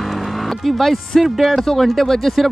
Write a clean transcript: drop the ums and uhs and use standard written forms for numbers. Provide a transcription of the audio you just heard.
कि भाई सिर्फ 150 घंटे बचे, सिर्फ।